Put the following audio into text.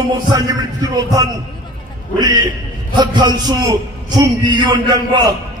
목사님을 비롯한 우리 박한수 준비위원장과.